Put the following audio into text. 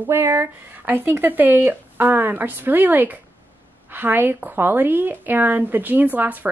Wear. I think that they are just really like high quality, and the jeans last